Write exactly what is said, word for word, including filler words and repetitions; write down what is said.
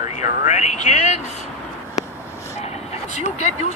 Are you ready, kids? You get used.